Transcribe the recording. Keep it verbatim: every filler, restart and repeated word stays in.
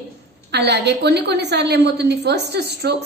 అలాగే కొన్ని కొన్నిసార్లు ఏమవుతుంది, ఫస్ట్ స్ట్రోక్.